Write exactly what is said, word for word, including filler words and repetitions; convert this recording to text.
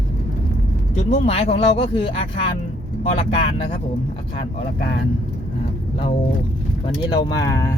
จุดมุ่งหมายของเราก็คืออาคารอรการนะครับผมอาคารอรการนะครับเรา วันนี้เรามา